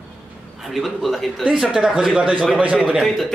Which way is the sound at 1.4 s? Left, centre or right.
Centre.